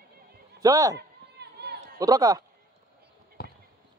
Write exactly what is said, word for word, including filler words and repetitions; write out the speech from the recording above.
Seu R, vou trocar.